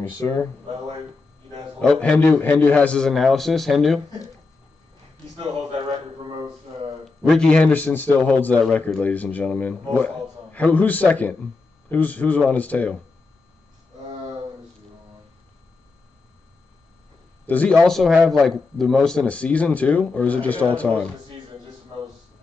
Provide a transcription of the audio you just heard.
Sir. By the way, he does hold Oh, Hendu has his analysis. Hendu. He still holds that record for most. Rickey Henderson still holds that record, ladies and gentlemen. Most all time. Who's second? Who's on his tail? Let me see. Hold on. Does he also have like the most in a season too, or is it just all time? Most in the season, just most.